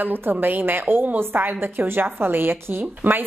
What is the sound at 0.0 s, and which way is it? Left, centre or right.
A woman's voice, right.